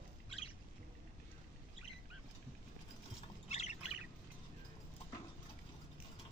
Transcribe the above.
(no speech)